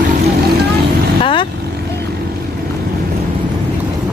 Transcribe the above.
Ha?